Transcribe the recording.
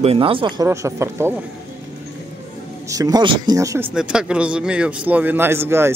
І назва хороша, фартова. Чи може я щось не так розумію в слові Nice Guys?